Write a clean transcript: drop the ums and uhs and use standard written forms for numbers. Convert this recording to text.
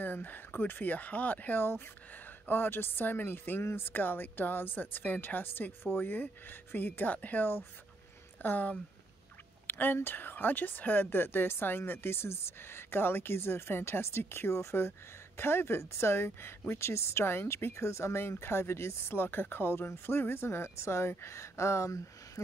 Good for your heart health. Oh, just so many things garlic does. That's fantastic for you, for your gut health. And I just heard that they're saying that garlic is a fantastic cure for COVID, so which is strange because, I mean, COVID is like a cold and flu, isn't it? So